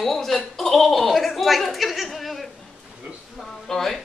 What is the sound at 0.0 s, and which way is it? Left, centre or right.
Speech, centre.